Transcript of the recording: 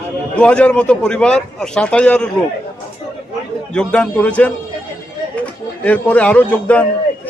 2000 মতো পরিবার আর 7000 লোক যোগদান করেছেন। এরপরে আরও যোগদান।